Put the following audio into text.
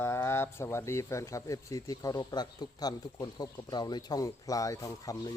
ครับสวัสดีแฟนคลับ FC ที่เคารพรักทุกท่านทุกคนพบกับเราในช่องพลายทองคำใน